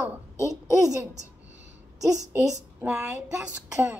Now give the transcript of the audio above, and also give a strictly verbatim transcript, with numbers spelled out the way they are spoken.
it isn't. This is my basket.